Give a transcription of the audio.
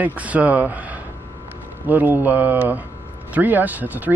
Takes a little 3S. It's a 3.